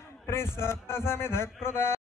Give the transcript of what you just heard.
త్రిసప్తసమిధ కృత.